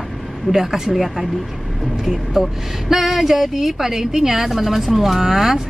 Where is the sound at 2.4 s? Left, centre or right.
Centre.